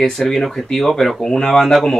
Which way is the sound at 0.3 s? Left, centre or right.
Centre.